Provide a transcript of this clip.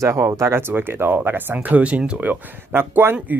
在话，我大概只会给到大概3颗星左右。那关于